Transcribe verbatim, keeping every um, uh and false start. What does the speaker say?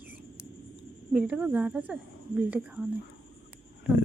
বিড়িটাকে গাছ আছে, বিড়িটা খাওয়া নাই।